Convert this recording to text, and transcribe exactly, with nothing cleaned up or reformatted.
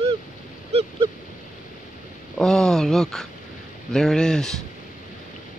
Oh, look. There it is.